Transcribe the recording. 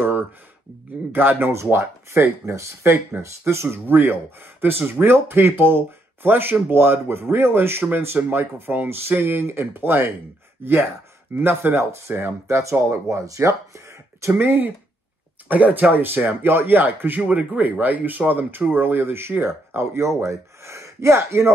Or God knows what. Fakeness, fakeness. This was real. This is real people, flesh and blood, with real instruments and microphones, singing and playing. Yeah, nothing else, Sam. That's all it was. Yep. To me, I got to tell you, Sam, yeah, because you would agree, right? You saw them too earlier this year out your way. Yeah, you know,